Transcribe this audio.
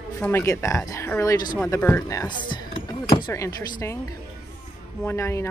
If I'm gonna get that. I really just want the bird nest. Oh, these are interesting. $1.99.